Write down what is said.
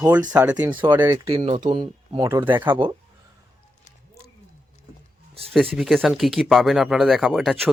Volt 350 ওয়াটের একটি নতুন মোটর দেখাবো। স্পেসিফিকেশান কী কী পাবেন আপনারা দেখাবো। এটা।